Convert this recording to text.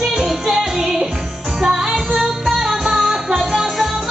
にジェリーさえずったらまさか。